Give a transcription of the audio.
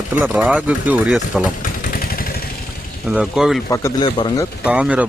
ராகுக்கு உரிய ஸ்தலம். இந்த கோவில் பக்கத்திலே பாருங்க, தாமிர.